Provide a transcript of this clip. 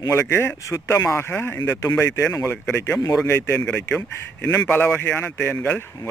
உங்களுக்கு சுத்தமாக இந்த தும்பை தேன் உங்களுக்கு கிடைக்கும், முருங்கை தேன் கிடைக்கும், இன்னும் பல வகையான தேன்கள்.